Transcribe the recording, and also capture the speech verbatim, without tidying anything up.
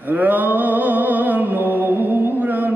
Rano.